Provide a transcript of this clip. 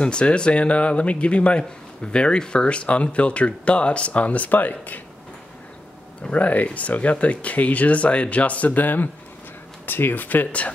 Distances, and let me give you my very first unfiltered thoughts on this bike. All right, so we got the cages. I adjusted them to fit